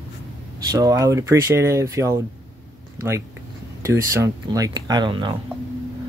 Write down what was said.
So I would appreciate it if y'all would, like, do something, like, I don't know.